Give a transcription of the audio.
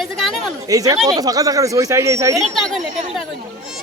এই জায়গা কত ফাঁকা জায়গা রয়েছে, ওই সাইডে, এই সাইডে।